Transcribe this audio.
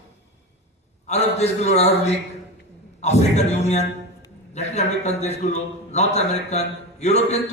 আরব দেশগুলোর Arab League, African Union, Latin American দেশগুলো, north American, European.